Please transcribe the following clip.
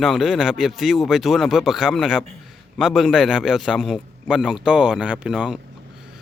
น้องเด้อนะครับ FC อูไพฑูรย์อำเภอประคำนะครับ มาเบิ่งได้นะครับ L36 บ้านหนองต้อนะครับ พี่น้อง